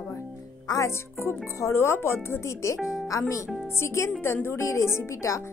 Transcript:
আজ খুব ঘরোয়া পদ্ধতিতে আমি চিকেন তন্দুরি রেসিপিটা